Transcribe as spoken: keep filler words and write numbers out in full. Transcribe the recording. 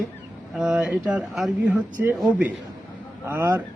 আহ, এটার আরবি হচ্ছে ওবে। আর।